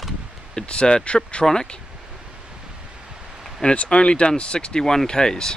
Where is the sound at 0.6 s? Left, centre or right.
Left.